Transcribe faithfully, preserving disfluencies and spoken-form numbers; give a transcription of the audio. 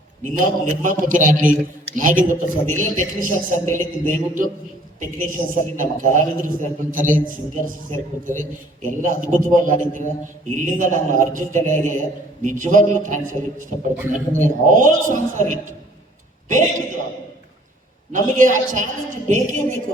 ನಿಮ್ಮ ನಿರ್ಮಾಪಕರಾಗಲಿ ನಾಗೇಂದ್ರ ಪ್ರಸಾದ್, ಎಲ್ಲ ಟೆಕ್ನಿಷಿಯನ್ಸ್ ಅಂತ ಹೇಳಿ ದಯವಿಟ್ಟು ಟೆಕ್ನಿಷಿಯನ್ಸ್ ಅಲ್ಲಿ ನಮ್ಮ ಕಲಾವಿದರು ಸೇರ್ಕೊಳ್ತಾರೆ, ಸಿಂಗರ್ಸ್ ಸೇರ್ಕೊಳ್ತಾರೆ. ಎಲ್ಲ ಅದ್ಭುತವಾಗಿ ಹಾಡಿದ್ದೀರ. ಇಲ್ಲಿಂದ ನಾನು ಅರ್ಜುನ್ ಜನ್ಯಗೆ ನಿಜವಾಗ್ಲೂ thanks ಹೇಳಲಿಕ್ಕೆ ಇಷ್ಟಪಡ್ತೀನಿ. ಯಾಕಂದ್ರೆ all songs are hit. ಬೇಕಿದು ನಮಗೆ, ಆ ಚಾಲೆಂಜ್ ಬೇಕೇ ಬೇಕು.